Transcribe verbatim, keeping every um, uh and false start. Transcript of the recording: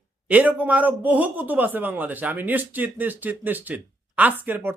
এরকম আরো বহু কুতুব আছে বাংলাদেশে, আমি নিশ্চিত নিশ্চিত নিশ্চিত। আজকের পর।